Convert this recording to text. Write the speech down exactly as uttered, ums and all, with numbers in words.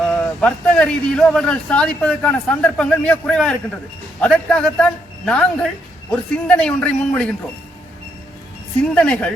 வர்த்தக ரீதியிலோ அவர்கள் சாதிப்பதற்கான சந்தர்ப்பங்கள் மிக குறைவாக இருக்கின்றது. அதற்காகத்தான் நாங்கள் ஒரு சிந்தனை ஒன்றை முன்மொழிகின்றோம். சிந்தனைகள்.